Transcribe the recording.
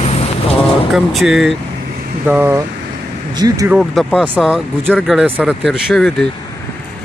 کوم چې د جی ټي روډ د پاسه ګجر ګړی سره تیر شوی دی.